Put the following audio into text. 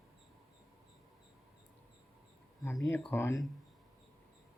আমি এখন।